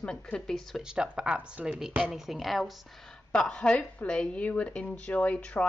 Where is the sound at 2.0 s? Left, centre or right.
Centre.